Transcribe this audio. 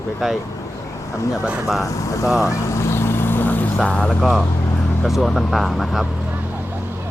ใกล้ๆ ทำเนียบรัฐบาล แล้วก็ สถานศึกษาแล้วก็ กระทรวงต่างๆนะครับ